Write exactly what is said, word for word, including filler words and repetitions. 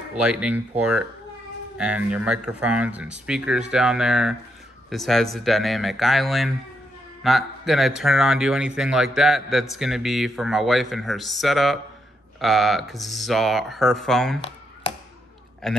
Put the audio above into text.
Lightning port and your microphones and speakers down there. This has the dynamic island. Not gonna turn it on, do anything like that. That's gonna be for my wife and her setup, uh, 'cause this is all her phone. And